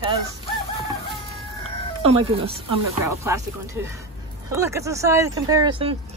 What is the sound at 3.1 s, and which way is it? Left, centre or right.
Speech, centre.